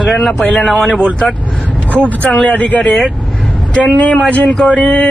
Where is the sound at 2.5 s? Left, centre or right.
Left.